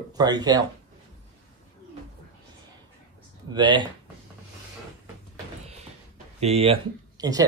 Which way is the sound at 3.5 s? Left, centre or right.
Centre.